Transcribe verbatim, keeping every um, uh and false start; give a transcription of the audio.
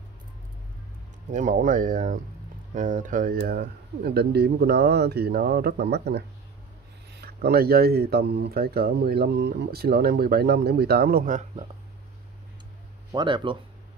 Cái mẫu này à, à, thời à, đỉnh điểm của nó thì nó rất là mắc nè. Con này dây thì tầm phải cỡ mười lăm, xin lỗi em, mười bảy năm đến mười tám luôn ha. Đó. Quá đẹp luôn.